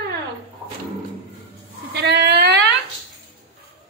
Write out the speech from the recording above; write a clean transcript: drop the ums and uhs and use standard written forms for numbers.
Sitaram.